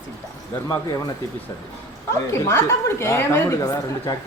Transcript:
ధర్మాకు ఏమన్నా తీపిస్తుంది. ఓకే, మా తమ్ముడికి ఏమైనా. తమ్ముడు కదా, రెండు చాక్.